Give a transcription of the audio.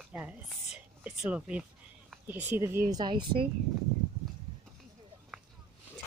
Yeah, it's lovely. You can see the views I see.